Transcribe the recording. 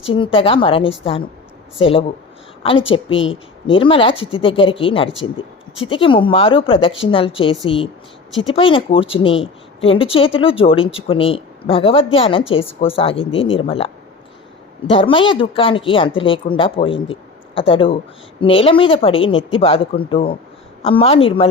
చింతగా మరణిస్తాను, సెలవు అని చెప్పి నిర్మల చితి దగ్గరికి నడిచింది. చితికి ముమ్మారు ప్రదక్షిణలు చేసి చితిపైన కూర్చుని రెండు చేతులు జోడించుకుని భగవద్ధ్యానం చేసుకోసాగింది నిర్మల. ధర్మయ్య దుఃఖానికి అంతు లేకుండా పోయింది. అతడు నేల మీద పడి నెత్తి బాదుకుంటూ, అమ్మా నిర్మల.